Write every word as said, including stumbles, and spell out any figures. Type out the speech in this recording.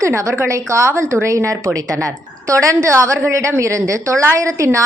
நபர்களை காவல்துறையினர் பிடித்தனர். தொடர்ந்து அவர்களிடம் இருந்து தொள்ளாயிரத்தி.